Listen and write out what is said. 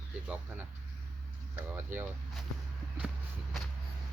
ติดบล็อกกันนะ เขาก็มาเที่ยว